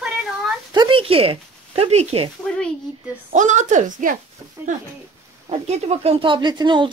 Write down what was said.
Put it on? Tabii ki. Tabii ki. Where do we eat this? Onu atarız, gel. Okay. Hadi getir bakalım tableti, ne olacak?